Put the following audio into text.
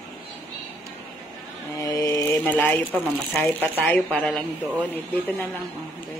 Eh, malayo pa, mamasahe pa tayo para lang doon. Eh, dito na lang. Oh, guys.